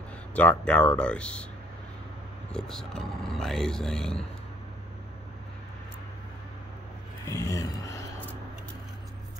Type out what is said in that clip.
Dark Gyarados. Looks amazing. Damn.